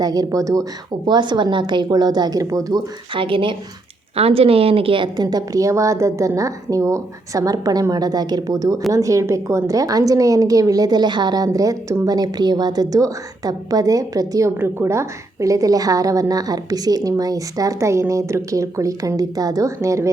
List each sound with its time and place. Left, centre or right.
0.0 s speech: right
1.0 s a woman's voice: right
5.1 s a woman's voice: right
8.9 s a woman's voice: right
11.4 s a woman's voice: right
12.0 s a woman's voice: right
14.6 s a woman's voice: right